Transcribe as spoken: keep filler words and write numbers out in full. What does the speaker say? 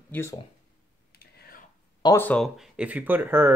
useful. Also, if you put her